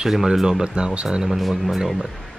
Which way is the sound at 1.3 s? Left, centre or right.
Centre.